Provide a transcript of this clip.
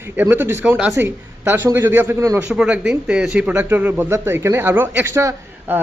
এমনি তো ডিসকাউন্ট আছেই, তার সঙ্গে যদি আপনি কোনো নষ্ট প্রোডাক্ট দিন, তো সেই প্রোডাক্টের বদলাতে এখানে আরও এক্সট্রা।